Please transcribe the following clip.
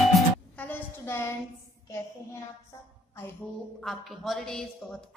Hello students, कैसे हैं आप सब? I hope आपके हॉलीडेज बहुत।